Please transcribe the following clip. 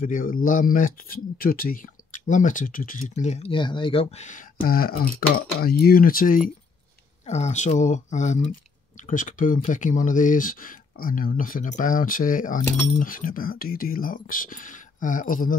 Video, Lametuty. Yeah, there you go. I've got a Unity. I saw Chris Capoon picking one of these. I know nothing about it. I know nothing about DD locks other than